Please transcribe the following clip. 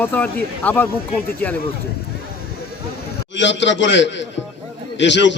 মমতা ব্যানার্জি আবার মুখ্যমন্ত্রী চেয়ারে বসছে। যাত্রা করে এসে।